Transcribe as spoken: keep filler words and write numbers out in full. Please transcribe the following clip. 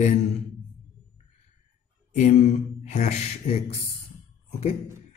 Then m hash x, okay.